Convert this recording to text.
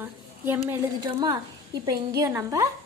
M எழுதிட்டோமா? இப்போ இங்கேயும் நம்ம